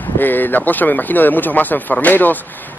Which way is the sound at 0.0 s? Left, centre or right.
Left.